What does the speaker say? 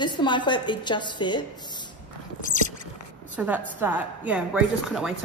This the microwave, it just fits. So that's that. Yeah, Ray just couldn't wait to